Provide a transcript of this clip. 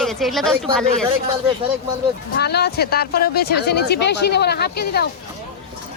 গেছে, এগুলো তো একটু ভালোই আছে। ভালো আছে, তারপরেও বেছে বেছে নিচ্ছি, বেশি নেবো না, হাফ কেজি দাও।